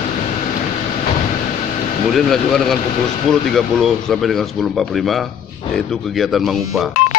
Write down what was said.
Kemudian dilanjutkan dengan pukul 10.30 sampai dengan 10.45, yaitu kegiatan Mangupa.